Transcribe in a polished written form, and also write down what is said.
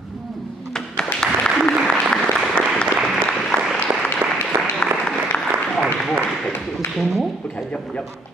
Oh, more. Okay. Just one more? Okay, yep.